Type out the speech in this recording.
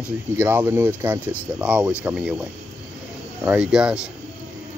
So you can get all the newest contents that are always coming your way. All right, you guys.